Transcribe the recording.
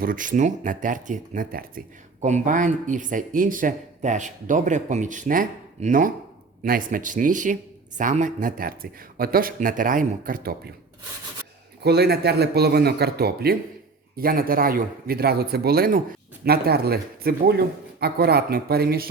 Вручну натерті на терці. Комбайн і все інше теж добре, помічне, но найсмачніші саме на терці. Отож, натираємо картоплю. Коли натерли половину картоплі, я натираю відразу цибулину, натерли цибулю, акуратно перемішали.